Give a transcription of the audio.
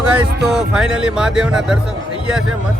Guys, તો finally મહાદેવના દર્શન થઈ ગયા છે મસ્ત.